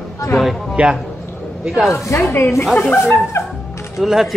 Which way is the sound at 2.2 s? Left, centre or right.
Left.